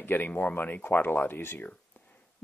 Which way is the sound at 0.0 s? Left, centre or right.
Left.